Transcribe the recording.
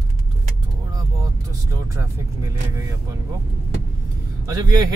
तो थोड़ा बहुत तो स्लो ट्रैफिक मिलेगा ही अपन को। अच्छा, we are.